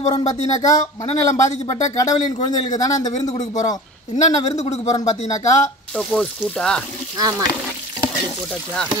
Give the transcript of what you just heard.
போகிறோம்னு பார்த்தீங்கன்னாக்கா மனநலம் பாதிக்கப்பட்ட கடவுளின் குழந்தைகளுக்கு தானே அந்த விருந்து கொடுக்க போகிறோம். என்னென்ன விருந்து கொடுக்க போகிறோம்னு பார்த்தீங்கன்னாக்கா முட்டைக்கோஸ் கூட்டா? ஆமாம். அது போட்டாச்சா?